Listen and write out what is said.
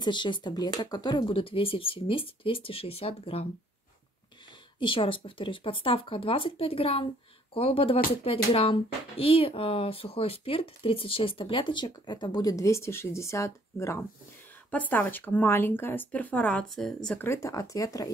36 таблеток, которые будут весить все вместе 260 грамм. Еще раз повторюсь, подставка 25 грамм, колба 25 грамм и сухой спирт 36 таблеточек, это будет 260 грамм. Подставочка маленькая, с перфорацией, закрыта от ветра.